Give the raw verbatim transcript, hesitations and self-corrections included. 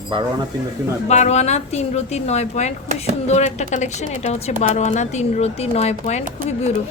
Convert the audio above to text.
বারো আনা তিন রতি নয়। বারো আনা তিন রতি নয় পয়েন্ট, খুবই সুন্দর একটা কালেকশন। এটা হচ্ছে বারো আনা তিন রতি নয় পয়েন্ট, খুবই বিউটিফুল।